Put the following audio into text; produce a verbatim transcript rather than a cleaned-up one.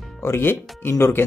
और ये इंडोर के।